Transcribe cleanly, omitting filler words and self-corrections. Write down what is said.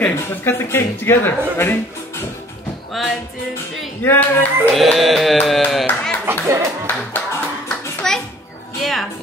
Okay, let's cut the cake together. Ready? 1, 2, 3. Yeah! Yeah! This way? Yeah.